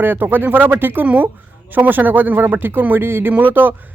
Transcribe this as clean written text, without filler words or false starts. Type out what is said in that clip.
তো কয়দিন পরে আবার ঠিক করবো, সমস্যা নেই, কয়দিন পরে আবার ঠিক করবো। এটি মূলত।